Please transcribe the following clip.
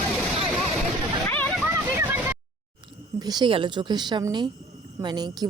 ভেসে গেল চোখের সামনে, মানে কি।